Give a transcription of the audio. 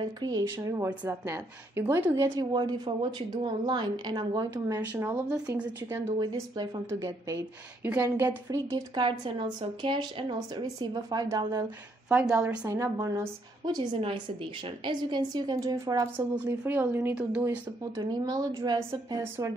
creationrewards.net. You're going to get rewarded for what you do online, and I'm going to mention all of the things that you can do with this platform to get paid. You can get free gift cards and also cash, and also receive a $5 sign up bonus, which is a nice addition. As you can see, you can join for absolutely free. All you need to do is to put an email address, a password,